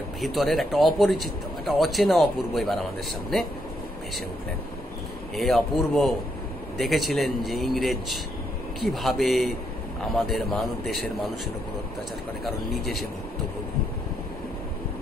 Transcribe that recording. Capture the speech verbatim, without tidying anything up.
ভিতরের একটা অপরিচিত, একটা অচেনা অপূর্ব এবার আমাদের সামনে ভেসে উঠলেন। এ অপূর্ব দেখেছিলেন যে ইংরেজ কিভাবে আমাদের মানুষ, দেশের মানুষের উপর অত্যাচার করে, কারণ নিজে সে ভুক্তভোগী।